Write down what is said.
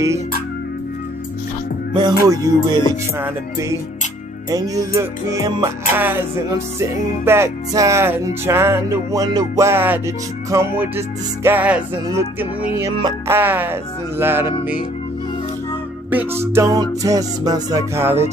Man, who you really trying to be? And you look me in my eyes and I'm sitting back tired and trying to wonder why that you come with this disguise and look at me in my eyes and lie to me. Bitch, don't test my psychology.